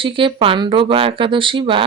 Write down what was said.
পাণ্ডবা একাদশী বা